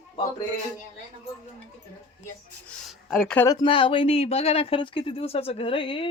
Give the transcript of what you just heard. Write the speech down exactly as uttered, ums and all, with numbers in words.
बापरे. अरे खरंच ना वहिनी, बघा ना, खरंच किती दिवसाचं घर आहे.